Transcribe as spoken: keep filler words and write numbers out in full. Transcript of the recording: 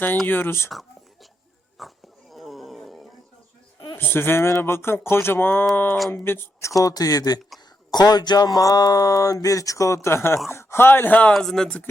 Yiyoruz. Yusuf Eymen'e bakın, kocaman bir çikolata yedi. Kocaman bir çikolata. Hala ağzına tıkıyor.